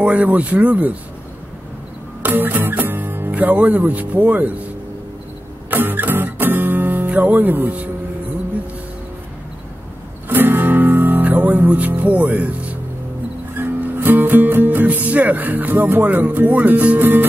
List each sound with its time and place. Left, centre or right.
0.0 s speech: right
2.2 s music: right
5.7 s music: right
10.2 s music: right
13.6 s speech: right